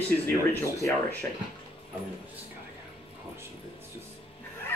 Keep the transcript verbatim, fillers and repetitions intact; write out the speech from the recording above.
This is the original P R S sheet. I mean, I just gotta go and polish it. It's just.